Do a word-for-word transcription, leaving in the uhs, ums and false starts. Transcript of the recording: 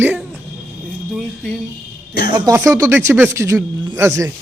দুই তিন। আর পাশেও তো দেখছি বেশ কিছু আছে।